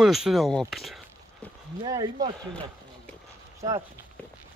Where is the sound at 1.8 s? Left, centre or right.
Centre.